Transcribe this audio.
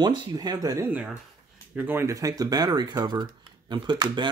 Once you have that in there, you're going to take the battery cover and put the